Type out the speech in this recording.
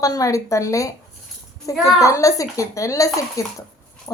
Open ಮಾಡಿತ್ತಲ್ಲಿ ಸಿಕ್ಕಿತ್ತು, ಎಲ್ಲ ಸಿಕ್ಕಿತ್ತು, ಎಲ್ಲ ಸಿಕ್ಕಿತ್ತು.